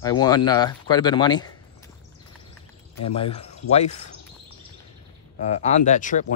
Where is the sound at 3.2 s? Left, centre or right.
Centre.